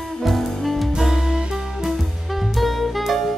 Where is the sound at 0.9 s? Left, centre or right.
Centre.